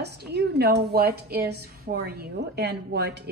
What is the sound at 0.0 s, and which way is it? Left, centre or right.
A woman's voice, right.